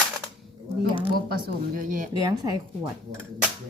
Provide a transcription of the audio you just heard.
เลี้ยง ลูกบกผสมเยอะแยะ เลี้ยงใส่ขวด